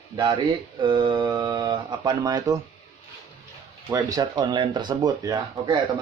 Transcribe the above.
dari apa namanya itu website online tersebut ya. Oke.